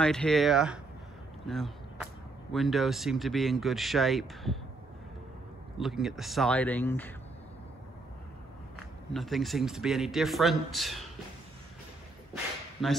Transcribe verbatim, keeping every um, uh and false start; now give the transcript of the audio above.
Right here, you know, windows seem to be in good shape. Looking at the siding, nothing seems to be any different. Nice.